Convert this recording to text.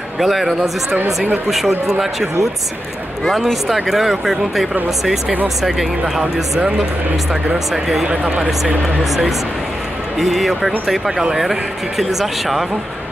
Galera, nós estamos indo pro show do Natiruts. Lá no Instagram eu perguntei pra vocês, quem não segue ainda, Raulizando, no Instagram, segue aí, vai estar aparecendo pra vocês. E eu perguntei pra galera o que que eles achavam.